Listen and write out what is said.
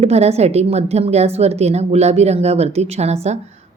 भरासाठी मध्यम गॅसवरती ना गुलाबी रंगावरती छान असा.